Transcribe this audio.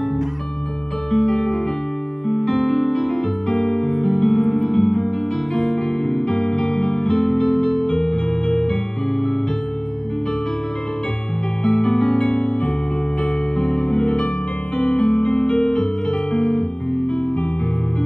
(no speech)